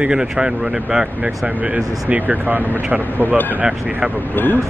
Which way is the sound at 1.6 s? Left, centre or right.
Right.